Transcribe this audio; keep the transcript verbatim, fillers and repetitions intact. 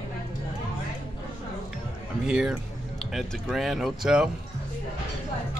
I'm here at the Grand Hotel.